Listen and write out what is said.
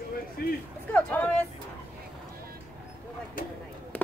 Let's go, Thomas.